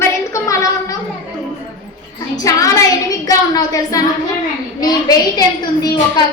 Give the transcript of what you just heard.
మరి ఎందుకమ్మా అలా ఉన్నావు? చాలా ఎనిమిక్గా ఉన్నావు తెలుసా నువ్వు? నీ వెయిట్ ఎంత ఉంది? ఒక